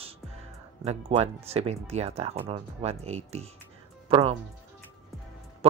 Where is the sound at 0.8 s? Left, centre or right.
Right.